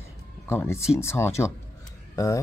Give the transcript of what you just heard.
Các bạn thấy xịn sò chưa? Đấy.